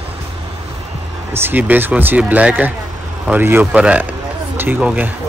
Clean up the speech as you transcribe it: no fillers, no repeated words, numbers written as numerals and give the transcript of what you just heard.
इसकी बेस कौन सी है, ब्लैक है और ये ऊपर है, ठीक हो गया।